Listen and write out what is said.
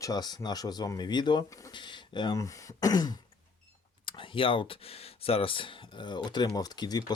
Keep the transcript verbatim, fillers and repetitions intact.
Час нашого з вами відео. Ем, Я от зараз е, отримав такі дві.